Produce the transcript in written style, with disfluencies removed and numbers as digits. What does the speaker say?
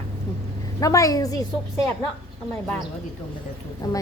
หน่อไม้จังซี่ซุปแซ่บเนาะหน่อไม้บ้าน ว่าสิต้มไปแต่สุก หน่อไม้